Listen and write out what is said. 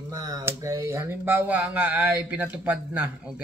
Okay, halimbawa nga ay pinatupad na. Okay.